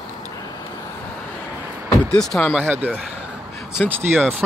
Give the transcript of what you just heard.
But this time I had to, since the